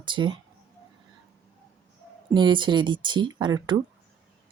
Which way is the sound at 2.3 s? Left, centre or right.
Centre.